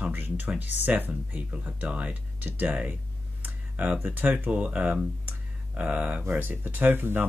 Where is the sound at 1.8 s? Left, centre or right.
Right.